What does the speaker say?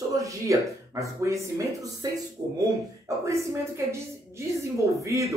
Sociologia, mas o conhecimento do senso comum é o conhecimento que é desenvolvido.